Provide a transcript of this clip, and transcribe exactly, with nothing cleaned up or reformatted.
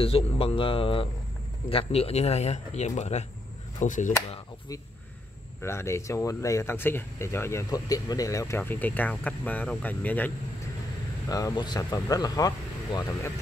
Sử dụng bằng uh, gạt nhựa như thế này ha, anh em mở ra, không sử dụng uh, ốc vít, là để cho đây là tăng xích này, để cho anh em thuận tiện vấn đề leo trèo trên cây cao, cắt ba rong cành mé nhánh. À, một sản phẩm rất là hot của thằng ép.